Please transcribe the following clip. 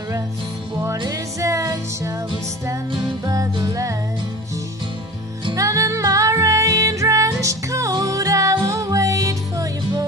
Rough water's edge, I will stand by the ledge, and in my rain-drenched coat I will wait for your boat.